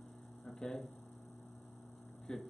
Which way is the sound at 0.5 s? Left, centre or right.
Centre.